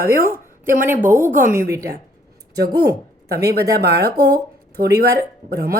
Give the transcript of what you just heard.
આવ્યો તે મને બહુ ગમ્યું બેટા. જગુ, તમે બધા બાળકો થોડીવાર રમત.